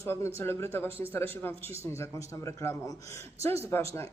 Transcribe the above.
Sławny celebryta właśnie stara się Wam wcisnąć z jakąś tam reklamą. Co jest ważne?